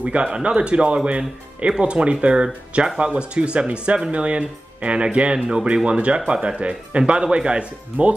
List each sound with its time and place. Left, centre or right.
0.0 s speech: right